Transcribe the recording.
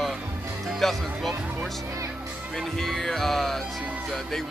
2012, of course. Been here since day.